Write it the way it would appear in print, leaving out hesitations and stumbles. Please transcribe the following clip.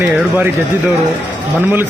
ಎರಡು ಬಾರಿ ಗೆದ್ದಿದ್ದವರು ಮನ್ಮುಲ್.